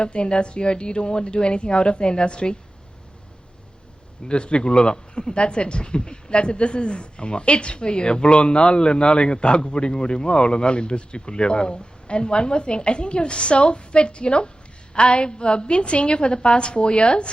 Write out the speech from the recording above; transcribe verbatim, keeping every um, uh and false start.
Of the industry, or do you don't want to do anything out of the industry? இண்டஸ்ட்ரிக்குள்ள தான். That's it. That's it. This is ஆமா. It for you. எவ்வளோ நாள் என்னால் இங்கே தாக்கு பிடிக்க முடியுமோ அவ்வளோ நாள் இண்டஸ்ட்ரிக்குள்ளேயே தான். Oh, and one more thing. I think you're so fit, you know. I've uh, been seeing you for the past four years.